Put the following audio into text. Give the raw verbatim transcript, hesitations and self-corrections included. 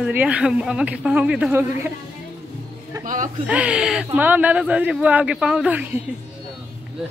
मामा के पाँव भी धोगे। मामा खुद मामा मैं तो सोच रही बुआ आपके पाँव धोगी।